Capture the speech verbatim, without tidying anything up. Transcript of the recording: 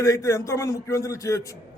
ఏదైతే ఎంతో మంది ముఖ్యమంత్రులు చేయొచ్చు.